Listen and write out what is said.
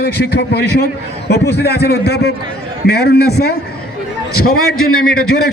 শিক্ষক পরিষদ উপস্থিত আছেন অধ্যাপক মেহেরুন্নেসা। সবার জন্য আমি এটা জোরে।